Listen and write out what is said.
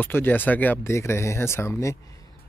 दोस्तों, जैसा कि आप देख रहे हैं सामने।